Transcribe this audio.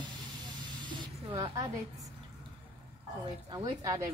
So I'll add it to it. I'm going to add.